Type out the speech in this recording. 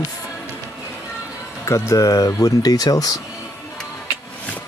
Got the wooden details.